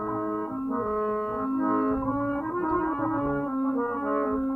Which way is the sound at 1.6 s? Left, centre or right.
Centre.